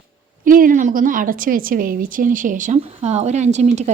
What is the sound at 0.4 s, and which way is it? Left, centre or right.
A woman's voice, right.